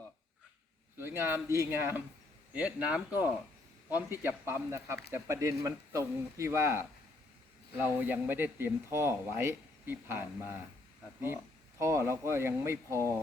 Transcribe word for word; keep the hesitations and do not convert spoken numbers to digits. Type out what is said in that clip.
สวยงามดีงามเนี่ยน้ำก็พร้อมที่จะปั๊มนะครับ แต่ประเด็นมันตรงที่ว่า เรายังไม่ได้เตรียมท่อไว้ที่ผ่านมา นี่ท่อเราก็ยังไม่พอ